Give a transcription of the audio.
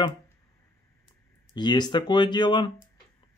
Есть такое дело.